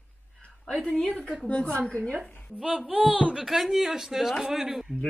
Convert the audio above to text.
А это не этот, как буханка, нет? Волга, конечно, я же говорю.